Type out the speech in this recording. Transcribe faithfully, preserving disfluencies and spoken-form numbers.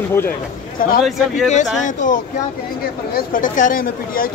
हो जाएगा। सर आप ये बताएं तो क्या कहेंगे, परवेज खटक कह रहे हैं मैं P T I.